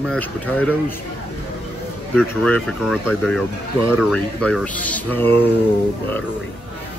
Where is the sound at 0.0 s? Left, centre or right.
Centre.